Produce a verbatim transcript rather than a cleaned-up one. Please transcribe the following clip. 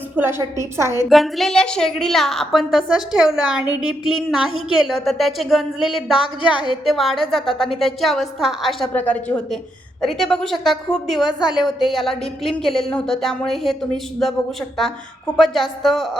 Useful अशा tips आहेत. गंजलेल्या शेगडीला आपण तसंच ठेवलं आणि डीप क्लीन नाही केलं तर त्याचे गंजलेले डाग जे आहेत ते वाढत जातात आणि त्याची अवस्था अशा प्रकारची होते. तर इथे बघू शकता, खूप दिवस झाले होते याला डीप क्लीन केलेलं नव्हतं, त्यामुळे हे तुम्ही सुद्धा बघू शकता खूपच जास्त.